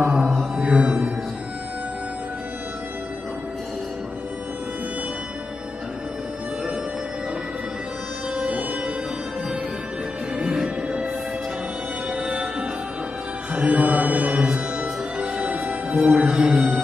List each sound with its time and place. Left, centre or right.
0.0 s mantra: centre
8.4 s music: right
10.3 s music: centre
12.1 s music: right
16.3 s music: centre